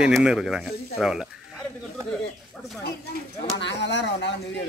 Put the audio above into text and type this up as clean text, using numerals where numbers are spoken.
நின்று இருக்கிறாங்க, பரவாயில்ல.